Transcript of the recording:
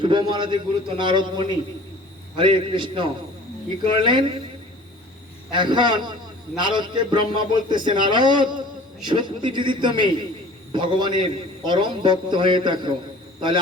ধ্রুব মহারাজের গুরু তো নারদ মুনি। হরে কৃষ্ণ। কি করলেন? এখন নারদকে ব্রহ্মা বলতেছে, নারদ, সত্যি যদি তুমি ভগবানের পরম ভক্ত হয়ে থাকো তাহলে।